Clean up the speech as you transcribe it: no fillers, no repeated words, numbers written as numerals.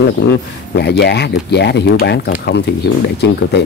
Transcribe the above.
Là cũng ngại giá, được giá thì Hiếu bán, còn không thì Hiếu để chân cửa tiệm.